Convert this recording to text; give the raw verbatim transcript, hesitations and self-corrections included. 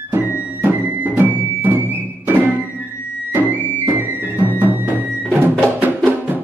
(no speech)